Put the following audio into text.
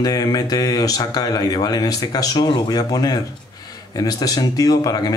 Mete o saca el aire, ¿vale? En este caso lo voy a poner en este sentido para que